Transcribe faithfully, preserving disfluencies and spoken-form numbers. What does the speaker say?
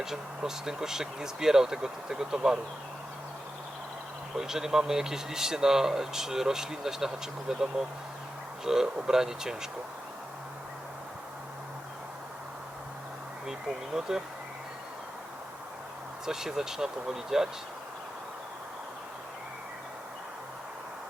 Żeby po prostu ten koszyczek nie zbierał tego, tego towaru. Bo jeżeli mamy jakieś liście na, czy roślinność na haczyku, wiadomo, że obranie ciężko. Dwie i pół minuty. Coś się zaczyna powoli dziać.